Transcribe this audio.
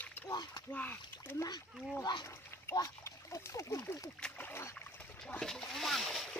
Wow, wow, wow, wow, wow, wow.